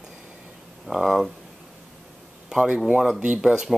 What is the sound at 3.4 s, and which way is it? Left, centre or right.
Speech, centre.